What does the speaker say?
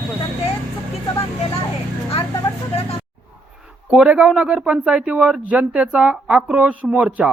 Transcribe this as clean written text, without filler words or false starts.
तर ते चुकीचं बांधलेलं आहे, अर्धवट सगळं काम. कोरेगाव नगर पंचायतीवर जनतेचा आक्रोश मोर्चा.